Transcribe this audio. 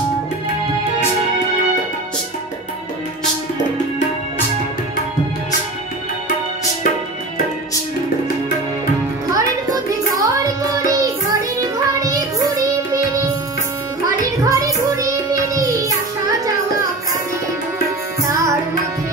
ঘরের মধ্যে ঘর করি, ঘরের ঘরে ঘুরি ফিরি, ঘরের ঘরে ঘুরি ফিরি, আসা যাওয়া প্রাণের তার মধ্যে।